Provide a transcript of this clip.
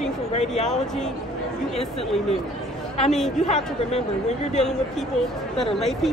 From radiology, you instantly knew. I mean, you have to remember when you're dealing with people that are lay people.